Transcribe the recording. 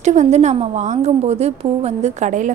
First வந்து நம்ம வாங்கும்போது பூ வந்து கடையில்.